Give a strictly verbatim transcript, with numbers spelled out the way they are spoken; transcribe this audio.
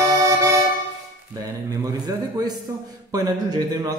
Bene, memorizzate questo, poi ne aggiungete un altro.